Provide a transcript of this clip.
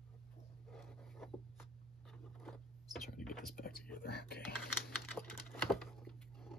Let's try to get this back together. Okay.